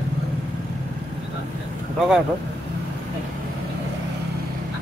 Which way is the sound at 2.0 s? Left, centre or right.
Centre.